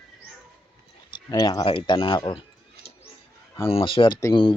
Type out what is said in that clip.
Ayan, nakakita na ako. Ang maswerteng.